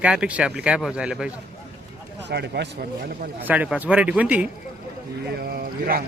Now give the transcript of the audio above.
काय अपेक्षा आहे आपली, काय भाव जायला पाहिजे? 5.5 व्हायला पाहिजे. 5.5. व्हरायटी कोणती? ही विरांग.